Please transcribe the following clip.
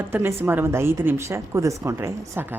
ಮತ್ತೊಮ್ಮೆ ಸುಮಾರು ಒಂದು 5 ನಿಮಿಷ ಕುದಿಸ್ಕೊಂಡ್ರೆ ಸಾಕಾಗುತ್ತೆ.